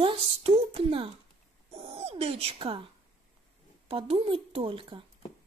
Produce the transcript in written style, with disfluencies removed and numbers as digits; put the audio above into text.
Доступна удочка. Подумать только.